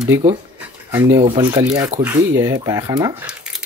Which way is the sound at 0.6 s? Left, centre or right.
Centre.